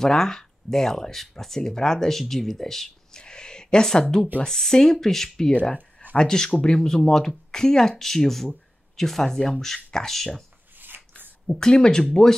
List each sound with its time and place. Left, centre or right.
0.0 s speech: centre
3.2 s a sound: centre
4.5 s speech: centre
5.5 s speech: left
6.1 s speech: centre
10.8 s rub: right
11.6 s speech: left